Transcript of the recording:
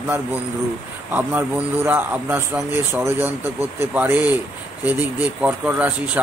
আপনার বন্ধুরা আপনার সঙ্গে ষড়যন্ত্র করতে পারে, সেদিক দিয়ে কর্কট রাশি।